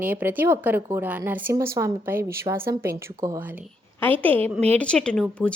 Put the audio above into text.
ప్రతి ఒక్కరు కూడా నరసింహస్వామిపై విశ్వాసం పెంచుకోవాలి. అయితే మేడి చెట్టును.